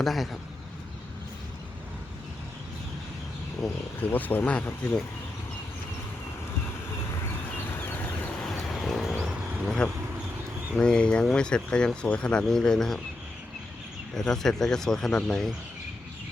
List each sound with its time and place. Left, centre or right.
0.0 s speech: centre
3.6 s speech: centre
4.1 s speech: left
8.5 s bird: centre
9.6 s speech: centre
14.2 s speech: centre